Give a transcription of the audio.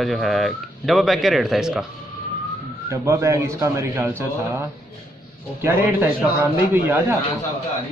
जो है डब्बा बैग क्या रेट था इसका? डब्बा बैग इसका मेरे ख्याल से था, क्या रेट था इसका फरहान भाई, कोई याद है आपको?